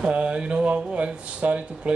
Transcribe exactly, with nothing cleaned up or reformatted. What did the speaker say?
Uh, you know, I, I started to play.